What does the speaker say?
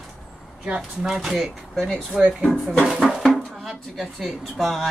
Jack's magic, but it's working for me. I had to get it by